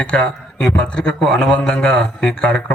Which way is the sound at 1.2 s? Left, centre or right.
Centre.